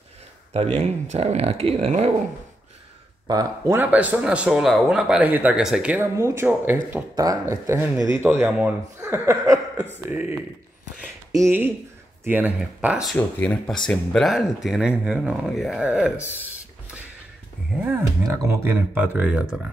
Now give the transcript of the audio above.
Está bien, ¿saben? Aquí de nuevo. Para una persona sola o una parejita que se quiera mucho, este es el nidito de amor. Sí. Y tienes espacio, tienes para sembrar, tienes, you know, yes. Yeah, mira cómo tienes patio ahí atrás.